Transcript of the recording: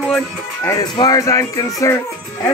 And as far as I'm concerned,